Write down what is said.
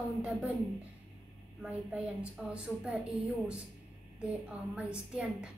Countable. My parents are superheroes. They are my strength.